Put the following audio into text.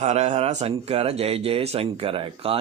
Hara Hara Sankara Jaya Jaya Sankara.